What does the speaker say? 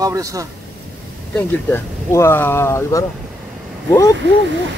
그래서 땡길 때, 우와, 이거 봐라. 뭐.